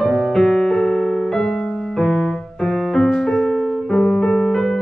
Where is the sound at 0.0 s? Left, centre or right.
Centre.